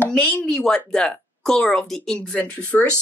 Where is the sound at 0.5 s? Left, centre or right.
Centre.